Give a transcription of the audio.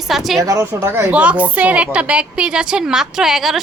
আছে। 1100 টাকা, এটা বক্স সহ বক্সের একটা ব্যাগ পেয়ে যাচ্ছেন মাত্র 1100।